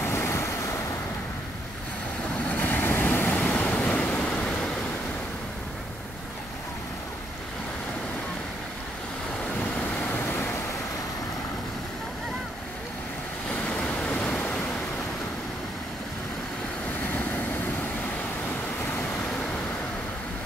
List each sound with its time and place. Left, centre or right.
0.0 s waves: left
2.3 s vehicle: left
2.6 s vehicle: left
3.3 s vehicle: left
13.5 s vehicle: centre